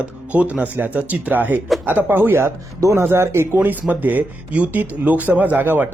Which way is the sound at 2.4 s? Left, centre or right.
Right.